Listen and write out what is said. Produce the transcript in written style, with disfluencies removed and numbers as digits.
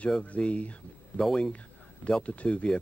Of the Boeing Delta II vehicle.